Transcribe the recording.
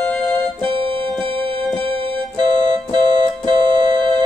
(no speech)